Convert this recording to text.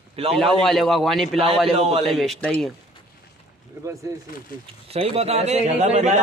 पिलाऊ वाले को, अफगानी पिलाऊ वाले को कुत्ते बेचता ही है। सही बता दे।